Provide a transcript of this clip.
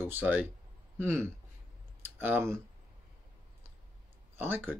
You'll say, I could